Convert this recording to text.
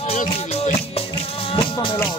Molto melodico.